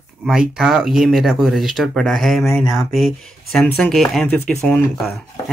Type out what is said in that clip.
Mic था, ये मेरा कोई रजिस्टर पड़ा है। मैं यहाँ पे सैमसंग के M50 phone का।